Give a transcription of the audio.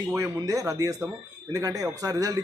పోయే ముందే రద్దు చేస్తాము. ఎందుకంటే ఒకసారి రిజల్ట్.